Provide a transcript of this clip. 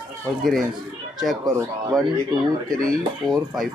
और grains check करो 1 2 3 4 5।